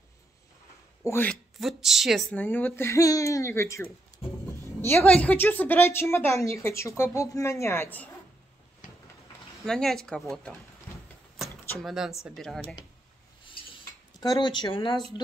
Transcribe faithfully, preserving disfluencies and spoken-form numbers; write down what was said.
Ой, вот честно, ну вот не хочу. Я хочу собирать чемодан, не хочу, кого бы нанять. Нанять кого-то. Чемодан собирали. Короче, у нас